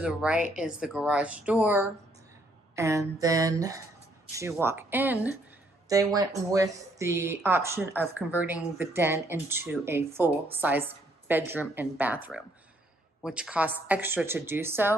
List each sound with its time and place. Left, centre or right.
0.0 s speech: centre